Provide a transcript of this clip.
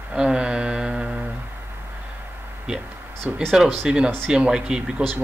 Yeah, so instead of saving as CMYK, because we